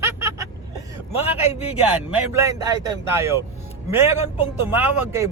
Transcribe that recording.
Mga kaibigan, may blind item tayo. Meron pong tumawag kay